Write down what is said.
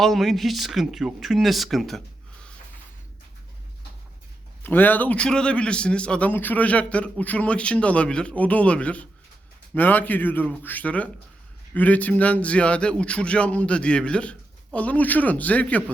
Almayın, hiç sıkıntı yok. Tünne sıkıntı. Veya da uçurabilirsiniz. Adam uçuracaktır. Uçurmak için de alabilir. O da olabilir. Merak ediyordur bu kuşları. Üretimden ziyade uçuracağım da diyebilir. Alın uçurun. Zevk yapın.